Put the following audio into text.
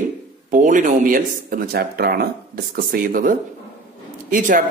Polynomials എന്ന ചാപ്റ്ററാണ് discuss ചെയ്യുന്നത്. ഈ ചാപ്റ്റർ.